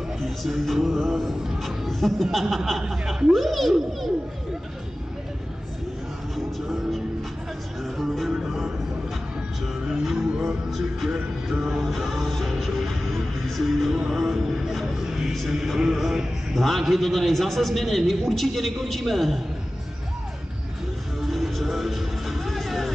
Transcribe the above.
Tak je to tady zase změny, my určitě nekončíme.